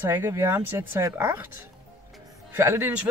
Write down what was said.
Zeige. Wir haben es jetzt 7:30. Für alle, die nicht